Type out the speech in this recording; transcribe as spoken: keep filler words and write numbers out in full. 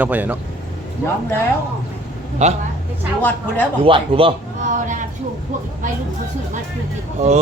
นาะพ่อใหญ่เนาะ ยอมแล้ว ฮะ อยู่วัดพู้นแล้ว อยู่วัดผู้บ่ บ่นะช่วงพวกวัยรุ่นเขาซื้อมาซื้อกิน เออ